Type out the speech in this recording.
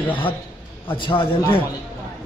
राहत अच्छा एजेंट है।